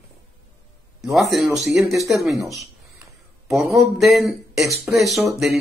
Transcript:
Lo hacen en los siguientes términos. Por orden expreso del